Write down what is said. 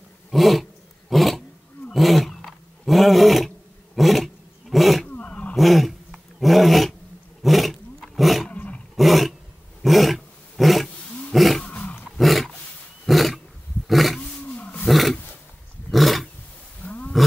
(no speech)